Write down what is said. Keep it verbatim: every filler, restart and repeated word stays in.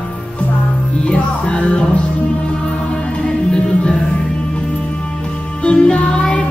Yes, I lost my little darling the night.